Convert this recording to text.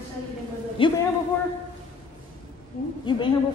You been here before? You been here before?